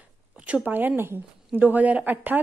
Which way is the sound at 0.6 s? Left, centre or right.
Right.